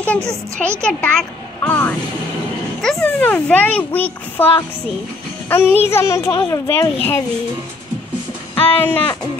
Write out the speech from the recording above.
You can just take it back on. This is a very weak Foxy. These animatronics are very heavy. And